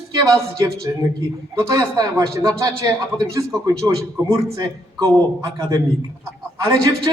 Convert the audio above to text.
Wszystkie was dziewczynki. No to ja stałem właśnie na czacie, a potem wszystko kończyło się w komórce koło akademika. Ale dziewczyny.